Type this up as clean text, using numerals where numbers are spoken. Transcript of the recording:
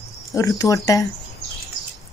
ஒரு தோட்ட.